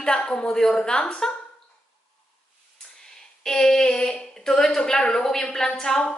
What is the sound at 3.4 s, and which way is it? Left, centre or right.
A woman's voice, centre.